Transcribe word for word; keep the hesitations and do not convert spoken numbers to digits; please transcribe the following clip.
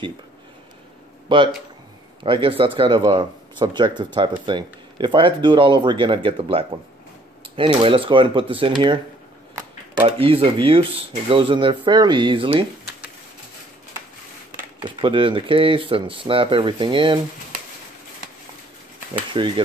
Cheap. But I guess that's kind of a subjective type of thing. If I had to do it all over again, I'd get the black one. Anyway, let's go ahead and put this in here. But ease of use, it goes in there fairly easily. Just put it in the case and snap everything in. Make sure you get